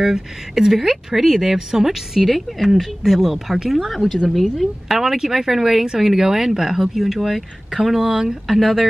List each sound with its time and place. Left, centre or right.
0.0 s speech: centre
3.7 s speech: centre
4.6 s speech: centre
8.0 s speech: right
8.5 s speech: centre